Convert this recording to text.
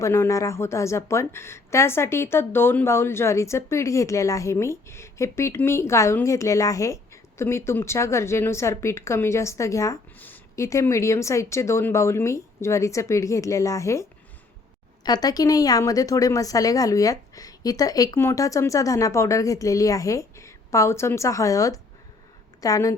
बनवणार आहोत आज आपण. त्यासाठी इथं 2 बाउल ज्वारीचं पीठ घेतलेलं आहे मी. हे पीठ मी गाळून घेतलेलं आहे. तुम्ही तुमच्या गरजेनुसार पीठ कमी जास्त घ्या. इथे मीडियम साईजचे 2 बाउल मी ज्वारीचं पीठ घेतलेलं आहे. आता की नाही यामध्ये थोडे मसाले घालूयात. इथं 1 मोठा चमचा धना पावडर घेतलेली आहे, पाव चमचा हळद, त्यानंतर.